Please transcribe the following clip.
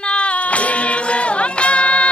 Wiriwe.